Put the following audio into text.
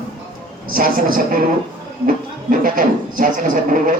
శాసనసభ్యులు, గుంతకల్ శాసనసభ్యులు.